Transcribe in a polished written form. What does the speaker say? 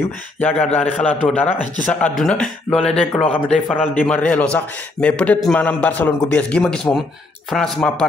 Yaakaar naa ne xalaatoo dara ci sa àdduna. Loolee nekk loo xam ne day faral di ma reeloo sax, mais peut-être maanaam Barcelone gu bees gi ma gis moom, franchement.